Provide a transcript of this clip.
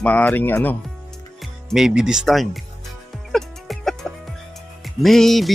Maaring ano, maybe this time. Maybe.